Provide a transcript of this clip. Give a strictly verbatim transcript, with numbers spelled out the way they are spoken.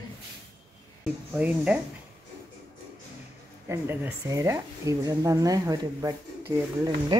ഇപ്പോയുണ്ട് രണ്ട് കസേര. ഇവിടെ തന്നെ ഒരു ബെഡ് ടേബിളുണ്ട്.